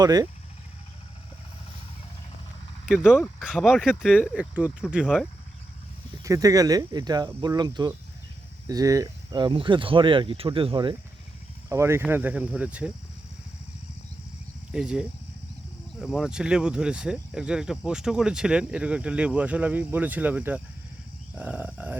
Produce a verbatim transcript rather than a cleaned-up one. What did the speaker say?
ধরে, কিন্তু খাবার ক্ষেত্রে একটু ত্রুটি হয়। খেতে গেলে এটা বললাম তো যে মুখে ধরে আর কি, ঠোঁটে ধরে। আবার এখানে দেখেন ধরেছে, এই যে মনে হচ্ছে লেবু ধরেছে। একজন একটা পোস্টও করেছিলেন এরকম একটা লেবু, আসলে আমি বলেছিলাম এটা।